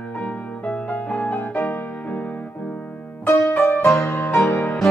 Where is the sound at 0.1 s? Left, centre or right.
Left.